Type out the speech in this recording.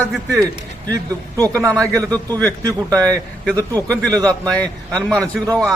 देते की टोकन आणायला गेलं तर तो व्यक्ती कुठं आहे, त्याचं टोकन दिलं जात नाही. आणि मानसिंगराव.